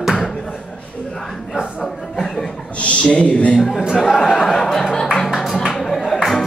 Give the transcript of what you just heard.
Shaving.